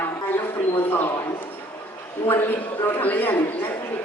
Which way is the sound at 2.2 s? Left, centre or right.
Left.